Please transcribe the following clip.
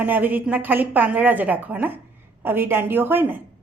અને આવી રીતના ખાલી પાંદડા જ રાખવાના, આવી દાંડીઓ હોય ને.